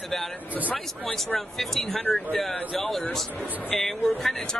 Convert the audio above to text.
About it. The price point's around $1,500, and we're kind of